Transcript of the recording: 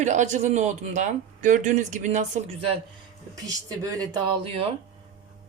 Böyle acılı nohudumdan gördüğünüz gibi nasıl güzel pişti, böyle dağılıyor.